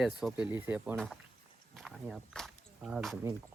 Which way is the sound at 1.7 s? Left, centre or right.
Centre.